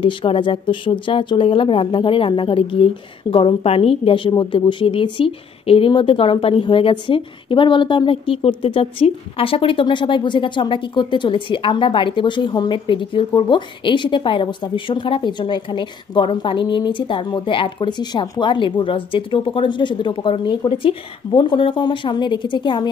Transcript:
Dish করা যাক। তো সোজা চলে গেলাম রান্নাঘরে। রান্নাঘরে গিয়েই গরম পানি গ্যাসের মধ্যে বসিয়ে দিয়েছি। এরই মধ্যে গরম পানি হয়ে গেছে। এবার বলো তো আমরা কি করতে যাচ্ছি? আশা করি তোমরা সবাই বুঝে গেছো আমরা কি করতে চলেছি। আমরা বাড়িতে বসেই হোমমেড পেডিকিউর করব। এই শীতে পায়ের অবস্থা ভীষণ খারাপ, এর জন্য এখানে গরম পানি নিয়ে নিয়েছি, তার মধ্যে অ্যাড করেছি শ্যাম্পু আর লেবুর রস। যে দুটো উপকরণ ছিল সে দুটো উপকরণ নিয়েই করেছি। বোন কোনো রকম আমার সামনে রেখেছে কি আমি।